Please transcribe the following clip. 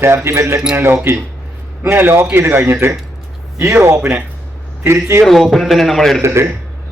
Safety ബെൽറ്റിലേക്ക് ഇങ്ങനെ lock ചെയ്യും. ഇങ്ങനെ ലോക്ക് ചെയ്ത് കഴിഞ്ഞിട്ട് ഈ റോപ്പിനെ തിരിച്ച് ഈ റോപ്പിനെ തന്നെ നമ്മൾ എടുത്തിട്ട്